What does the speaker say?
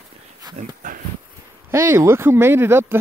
And hey, look who made it up the